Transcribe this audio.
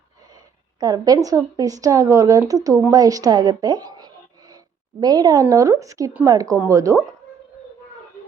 ಕರ್ಬೇವಿನ ಸೊಪ್ಪು ಇಷ್ಟ ಆಗೋರ್ಗಂತೂ ತುಂಬ ಇಷ್ಟ ಆಗುತ್ತೆ, ಬೇಡ ಅನ್ನೋರು ಸ್ಕಿಪ್ ಮಾಡ್ಕೊಬೋದು.